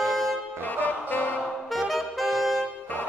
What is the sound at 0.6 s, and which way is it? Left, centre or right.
Music, left.